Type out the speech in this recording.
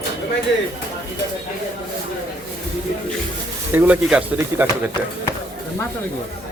এগুলো কি কাটছো? এটা কি কাটছো কেটে?